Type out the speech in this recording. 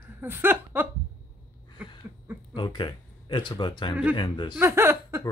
So. Okay, it's about time to end this.